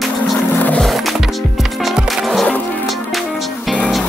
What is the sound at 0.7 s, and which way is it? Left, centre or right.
Music, centre.